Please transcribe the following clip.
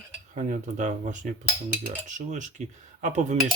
Hania dodała, właśnie postanowiła 3 łyżki, a po wymieszaniu.